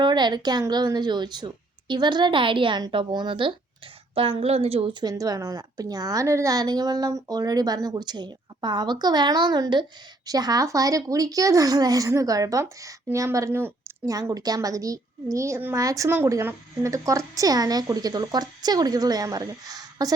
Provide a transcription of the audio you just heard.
ഇടയ്ക്ക് അങ്കിൾ വന്ന് ചോദിച്ചു, ഇവരുടെ ഡാഡിയാണ് കേട്ടോ പോകുന്നത്. അപ്പോൾ അങ്കിൾ വന്ന് ചോദിച്ചു എന്ത് വേണമെന്ന്. അപ്പം ഞാനൊരു നാരങ്ങ വെള്ളം ഓൾറെഡി പറഞ്ഞ് കുടിച്ചു കഴിഞ്ഞു. അപ്പോൾ അവൾക്ക് വേണമെന്നുണ്ട്, പക്ഷെ ഹാഫ് ആര് കുടിക്കുമെന്നുള്ളതായിരുന്നു കുഴപ്പം. ഞാൻ പറഞ്ഞു ഞാൻ കുടിക്കാൻ പകുതി, നീ മാക്സിമം കുടിക്കണം, എന്നിട്ട് കുറച്ച് ഞാനേ കുടിക്കത്തുള്ളൂ, കുറച്ചേ കുടിക്കത്തുള്ളൂ ഞാൻ പറഞ്ഞു. അവസാനം.